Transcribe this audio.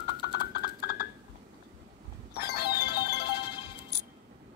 (no speech)